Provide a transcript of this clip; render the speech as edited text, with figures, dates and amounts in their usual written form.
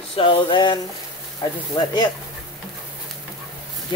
So then I just let it